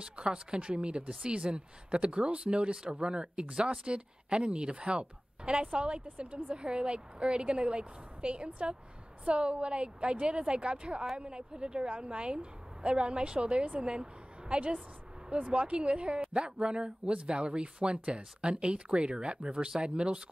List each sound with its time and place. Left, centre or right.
0.1 s speech: right